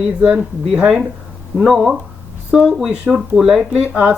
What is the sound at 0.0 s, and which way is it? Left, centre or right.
Speech, centre.